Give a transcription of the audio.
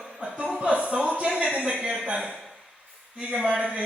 ತುಂಬಾ ಸೌಜನ್ಯದಿಂದ ಕೇಳ್ತಾನೆ. ಹೀಗೆ ಮಾಡಿದ್ರೆ.